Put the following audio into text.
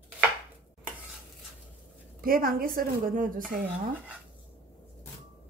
배 반개 썰은 거 넣어주세요.